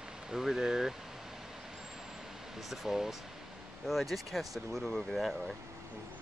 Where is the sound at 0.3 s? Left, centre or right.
Centre.